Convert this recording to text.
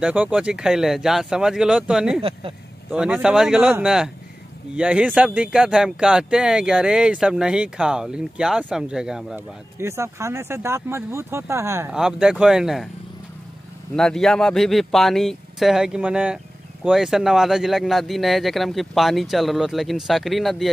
देखो कोची खैले, जहाँ समझ गेलो तोहनी समझ गेलो ना। यही सब दिक्कत है, हम कहते हैं कि अरे ये सब नहीं खाओ, लेकिन क्या समझेगा हमरा बात। ये सब खाने से दांत मजबूत होता है। अब देखो इन्हें नदिया में अभी भी पानी से है कि मने कोई ऐसा नवादा जिला के नदी नहीं है जकरा में कि पानी चल रहा, लेकिन सकरी नदी।